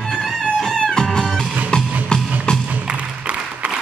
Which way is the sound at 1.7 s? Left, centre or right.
Centre.